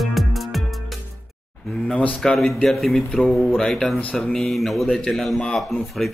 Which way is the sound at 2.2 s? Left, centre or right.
Centre.